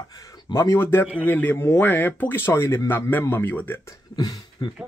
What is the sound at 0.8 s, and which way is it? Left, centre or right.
Speech, left.